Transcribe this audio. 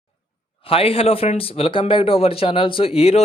Hi hello friends, welcome back to our channel. So ఈ